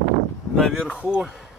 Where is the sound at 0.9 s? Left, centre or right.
Centre.